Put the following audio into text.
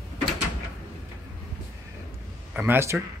A master.